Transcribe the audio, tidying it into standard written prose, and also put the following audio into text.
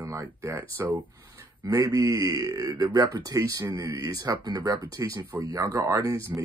Like that. So maybe the reputation is helping the reputation for younger artists.